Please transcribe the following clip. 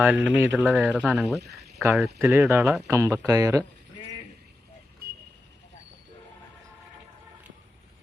കാലിന് മീതുള്ള വേറെ സാധനങ്ങൾ, കഴുത്തിൽ ഇടാനുള്ള കമ്പക്കയറ്.